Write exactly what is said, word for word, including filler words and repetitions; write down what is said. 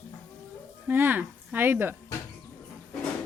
ಹಾಂ, ಐದು.